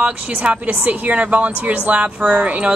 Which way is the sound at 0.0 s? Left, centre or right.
Right.